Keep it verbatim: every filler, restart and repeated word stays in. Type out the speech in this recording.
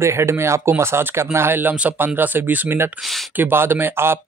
Head में आपको massage करना है। लमसम पंद्रह से बीस मिनट के बाद में आप।